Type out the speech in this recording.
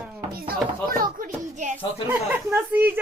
Biz de okur okur yiyeceğiz. Satırım var. Nasıl yiyeceğiz?